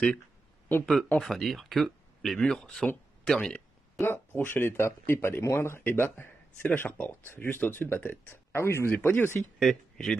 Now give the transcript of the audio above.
On peut enfin dire que les murs sont terminés. La prochaine étape, et pas des moindres, eh ben, c'est la charpente, juste au-dessus de ma tête. Ah oui, je vous ai pas dit aussi, j'ai